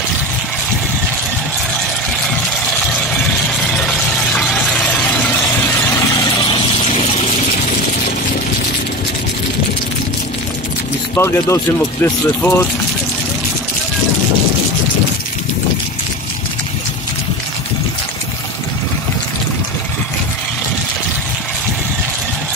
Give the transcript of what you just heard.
מספר גדול של מוקדי שרפות.